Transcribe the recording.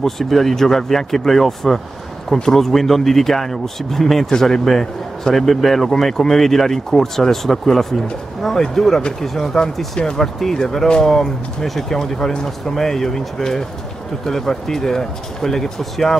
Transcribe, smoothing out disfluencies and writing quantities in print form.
Possibilità di giocarvi anche i playoff contro lo Swindon di Di Canio, possibilmente sarebbe bello. Come vedi la rincorsa adesso da qui alla fine? No, è dura perché ci sono tantissime partite, però noi cerchiamo di fare il nostro meglio, vincere tutte le partite, quelle che possiamo.